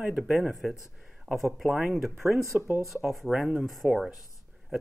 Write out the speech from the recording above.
The benefits of applying the principles of random forests, a